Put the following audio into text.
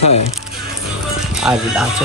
I will answer.